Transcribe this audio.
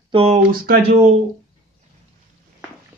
तो उसका जो।